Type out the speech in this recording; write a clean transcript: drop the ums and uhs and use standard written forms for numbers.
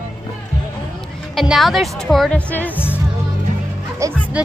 And now there's tortoises. It's the